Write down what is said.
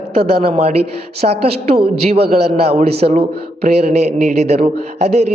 ರಕ್ತದಾನ ಮಾಡಿ ಸಾಕಷ್ಟು ಜೀವಗಳನ್ನು ಉಳಿಸಲು ಪ್ರೇರಣೆ ನೀಡಿದರು. ಅದೇ.